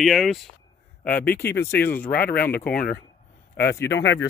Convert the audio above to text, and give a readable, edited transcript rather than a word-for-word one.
Videos. Beekeeping season's right around the corner. If you don't have your